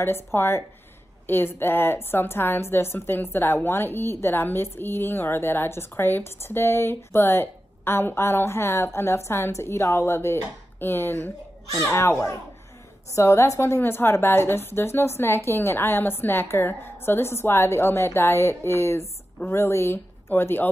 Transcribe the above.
Hardest part is that sometimes there's some things that I want to eat that I miss eating or that I just craved today, but I don't have enough time to eat all of it in an hour. So that's one thing that's hard about it. There's no snacking, and I am a snacker. So this is why the OMAD diet is really, or the